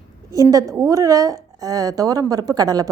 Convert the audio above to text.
இந்த ஊறுற துவரம்பருப்பு கடலை.